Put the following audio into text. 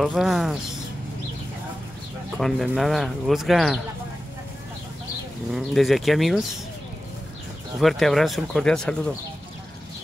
Todas. Condenada, Guzga. Desde aquí, amigos, un fuerte abrazo, un cordial saludo.